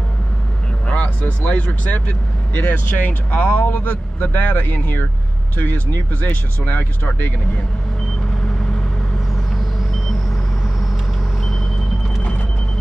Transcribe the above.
All right, so it's laser accepted. It has changed all of the data in here to his new position, so now he can start digging again.